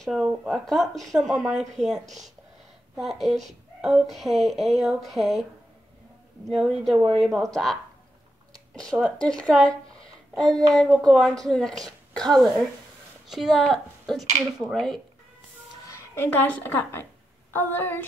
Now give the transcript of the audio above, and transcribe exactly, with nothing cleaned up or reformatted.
So I got some on my pants. That is okay, a-okay. No need to worry about that. So let this dry, and then we'll go on to the next color. See that? That's beautiful, right? And guys, I got my other